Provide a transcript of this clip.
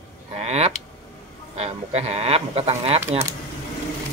Hạ áp, một cái hạ áp, một cái tăng áp nha.